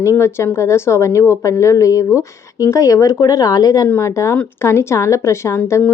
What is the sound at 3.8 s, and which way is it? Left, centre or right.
A woman's voice, left.